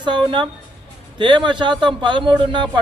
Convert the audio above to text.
ఉన్నాం. తేమ శాతం 13 ఉన్న.